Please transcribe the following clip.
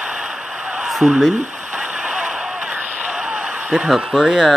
Full lính kết hợp với.